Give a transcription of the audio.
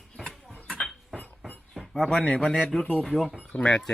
ว่าเพิ่นนี่เพิ่นเฮ็ด YouTube อยู่ คุณแม่เจ